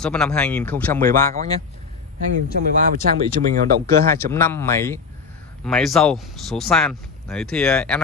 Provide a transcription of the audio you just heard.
Xuất năm 2013 các bác nhé. 2013 và trang bị cho mình động cơ 2.5, máy dầu số sàn. Đấy thì em.